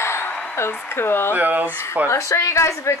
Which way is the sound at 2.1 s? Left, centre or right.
Left.